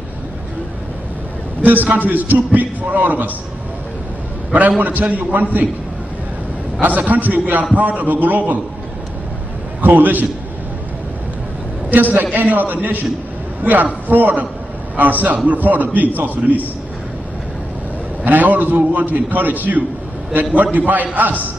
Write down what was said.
This country is too big for all of us. But I want to tell you one thing. As a country, we are part of a global coalition. Just like any other nation, we are proud of ourselves. We're proud of being South Sudanese. And I also want to encourage you that what divides us